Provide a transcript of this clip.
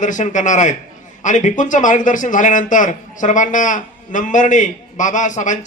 मार्गदर्शन करणार आहेत आणि भिक्खूंचं मार्गदर्शन झाल्यानंतर सर्वांना नंबरने बाबासाहेबांच्या.